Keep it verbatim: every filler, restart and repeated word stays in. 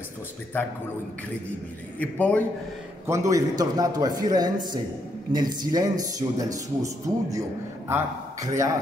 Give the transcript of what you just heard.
Questo spettacolo incredibile. E poi, quando è ritornato a Firenze, nel silenzio del suo studio, ha creato.